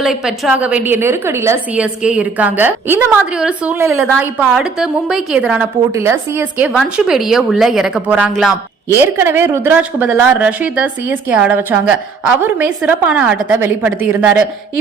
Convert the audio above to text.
பெற்றாக வேண்டிய நெருக்கடியில சிஎஸ்கே இருக்காங்க. இந்த மாதிரி ஒரு சூழ்நிலையில தான் இப்ப அடுத்து மும்பைக்கு எதிரான போட்டியில சிஎஸ்கே வன்ஷ் பேடிய உள்ள இறக்க போறாங்களாம். ஏற்கனவே ருத்ராஜ்க்கு பதிலா ரஷீத சிஎஸ்கே ஆட வச்சாங்க. அவருமே சிறப்பான ஆட்டத்தை வெளிப்படுத்தி இருந்தாரு.